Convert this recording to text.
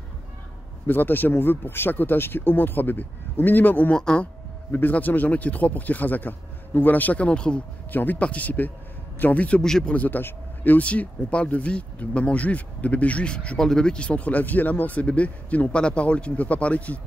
Bezrat Hashem, on veut pour chaque otage qu'il y ait au moins 3 bébés. Au minimum, au moins un. Mais Bezrat Hashem, j'aimerais qu'il y ait 3 pour qu'il y ait Chazaka. Donc voilà, chacun d'entre vous qui a envie de participer, qui a envie de se bouger pour les otages. Et aussi, on parle de vie de maman juive, de bébés juifs. Je parle de bébés qui sont entre la vie et la mort, ces bébés qui n'ont pas la parole, qui ne peuvent pas parler, qui